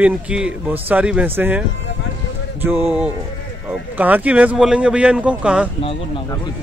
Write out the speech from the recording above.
इनकी बहुत सारी भैंसें हैं। जो कहाँ की भैंस बोलेंगे भैया इनको? कहाँ? नागौर।